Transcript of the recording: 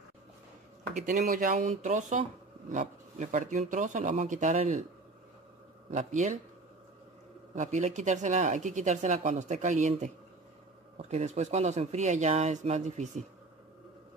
Aquí tenemos ya un trozo, le partí un trozo, le vamos a quitar la piel. La piel hay que quitársela cuando esté caliente, porque después cuando se enfría ya es más difícil.